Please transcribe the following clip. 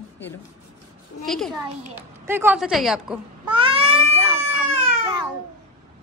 ये लो, ठीक है। तो कौन सा चाहिए आपको?